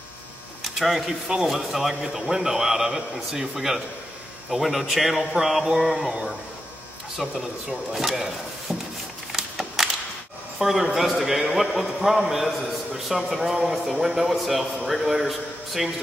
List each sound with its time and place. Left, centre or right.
0.7 s a man's voice: centre
7.2 s a man's voice: centre
10.6 s a man's voice: centre